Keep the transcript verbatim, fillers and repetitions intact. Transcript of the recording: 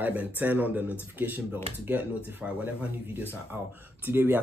And turn on the notification bell to get notified whenever new videos are out. Today we are